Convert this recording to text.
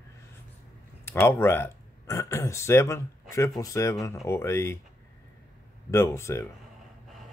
All right. 7, 777, or a 77.